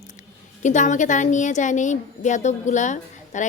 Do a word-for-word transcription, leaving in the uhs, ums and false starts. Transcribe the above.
কিন্তু আমাকে তারা নিয়ে যায়নি, বেয়াদবগুলা তারা।